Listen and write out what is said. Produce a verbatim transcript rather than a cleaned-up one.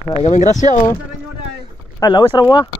Ay, kaming grasya oh. Ay, lawis ra mo ah.